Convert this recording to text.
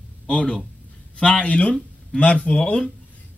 Oo ɗoo. Fa'ilun marfu'un.